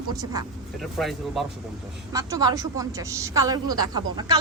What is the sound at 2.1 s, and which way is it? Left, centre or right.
A woman's voice, centre.